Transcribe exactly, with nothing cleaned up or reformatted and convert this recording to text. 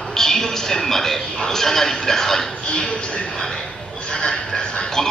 黄色い線までお下がりください。黄色い線までお下がりください。この